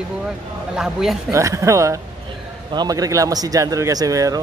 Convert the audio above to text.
Malabo yan. Baka magreklamo si John Riel Casimero.